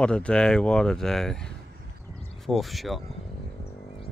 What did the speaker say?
What a day, what a day. Fourth shot.